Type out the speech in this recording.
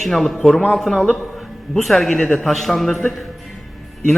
Alıp koruma altına alıp bu sergiyle de taçlandırdık.